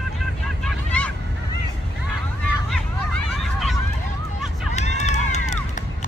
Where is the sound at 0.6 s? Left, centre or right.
Centre.